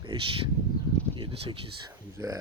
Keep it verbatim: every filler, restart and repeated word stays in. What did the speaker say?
Beş, yedi, sekiz. Güzel.